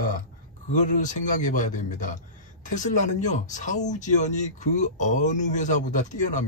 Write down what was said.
그거를 생각해 봐야 됩니다. 테슬라는요, 사후지원이 그 어느 회사보다 뛰어납니다.